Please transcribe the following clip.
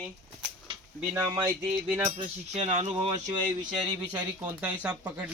बिना माहिती, बिना प्रशिक्षण, अनुभवाशिवाय विषारी बिषारी कोणताही साप पकडणे.